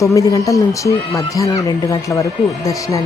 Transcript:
9 గంటల నుంచి మధ్యాహ్నం 2 గంటల వరకు దర్శనానికి.